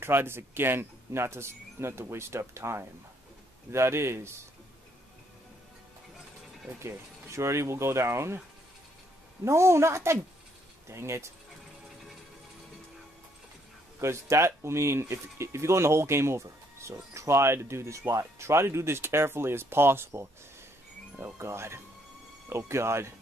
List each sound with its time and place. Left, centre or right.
0.0 s speech: right
6.8 s speech: right
9.4 s speech: right
13.9 s speech: right
21.4 s speech: right